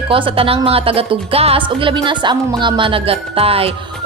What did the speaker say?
Ko sa tanang mga taga-Tugas ug labi na sa among mga managatay.